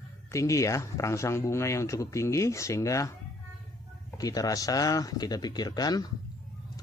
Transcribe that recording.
tinggi ya, perangsang bunga yang cukup tinggi, sehingga kita rasa, kita pikirkan.